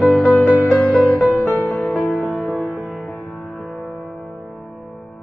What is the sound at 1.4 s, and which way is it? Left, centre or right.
Music, left.